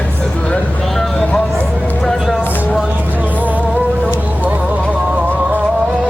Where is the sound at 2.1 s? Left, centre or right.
Centre.